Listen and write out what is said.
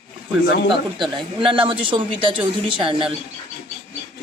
ফুলবাড়ি পাকুড়তলায়। ওনার নাম হচ্ছে সম্পিতা চৌধুরী সান্যাল।